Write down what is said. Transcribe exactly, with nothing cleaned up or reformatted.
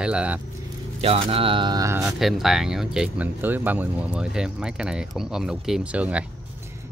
Là cho nó thêm tàn nha anh chị, mình tưới ba mươi mười mười thêm. Mấy cái này cũng ôm nụ kim xương rồi.